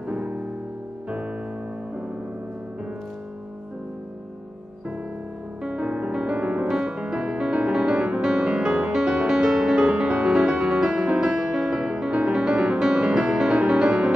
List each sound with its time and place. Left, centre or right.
0.1 s music: right
5.6 s music: right
6.7 s music: centre